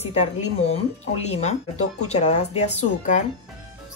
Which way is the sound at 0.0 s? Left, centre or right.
Left.